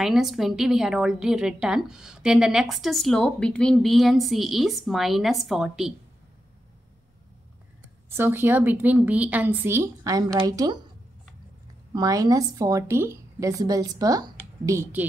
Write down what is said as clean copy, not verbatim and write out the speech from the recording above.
Minus 20 we had already written. Then the next slope between B and C is minus 40. So here between B and C, I am writing minus 40 decibels per decade.